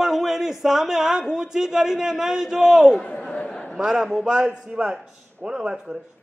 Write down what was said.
પણ હું એની સામે આંખ ઊંચી કરીને નહીં જોઉં. મારા મોબાઈલ સિવાય. કોણ અવાજ કરે છે?